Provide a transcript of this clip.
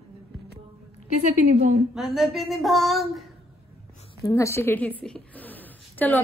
किसे पीनी भांग? मैंने पीनी भांग। नशेड़ी सी। चलो।